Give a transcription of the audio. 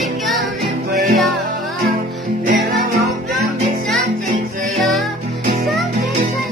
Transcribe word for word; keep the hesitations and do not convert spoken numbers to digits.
Coming for you. And I hope there'll be something to you. Something to